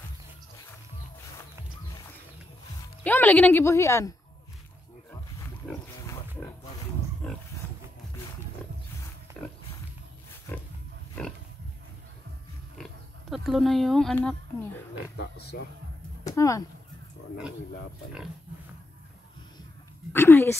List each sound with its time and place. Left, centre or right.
3.0 s speech: centre
7.2 s pig: centre
12.7 s oink: centre
15.1 s speech: left
16.3 s speech: centre
20.1 s speech: centre